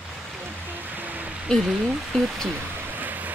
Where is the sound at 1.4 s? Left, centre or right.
Centre.